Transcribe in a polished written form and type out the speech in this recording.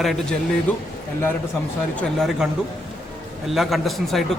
എല്ലാവരായിട്ട് gel ചെയ്തു, എല്ലാവരായിട്ട് സംസാരിച്ചു, എല്ലാവരും കണ്ടു, എല്ലാ കണ്ടസ്റ്റൻസായിട്ട്.